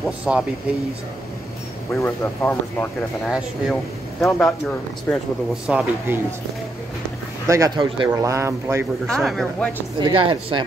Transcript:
Wasabi peas. We were at the farmer's market up in Asheville. Tell them about your experience with the wasabi peas. I think I told you they were lime flavored or something. I don't remember what you said. The guy had a sample.